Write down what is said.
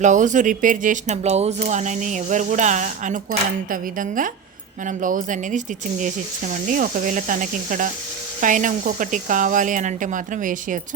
Blouse repair చేసిన blouse అని ఎవరు కూడా అనుకోనంత విధంగా మనం బ్లౌజ్ అనేది స్టిచ్చింగ్ చేసి ఇచ్చినామండి. ఒకవేళ తనకి ఇక్కడ పైన ఇంకొకటి కావాలి అని అంటే మాత్రం వేసేయచ్చు.